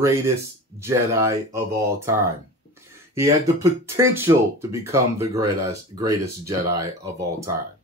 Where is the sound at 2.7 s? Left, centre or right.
Centre.